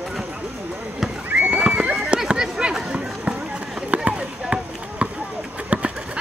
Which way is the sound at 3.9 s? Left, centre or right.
Right.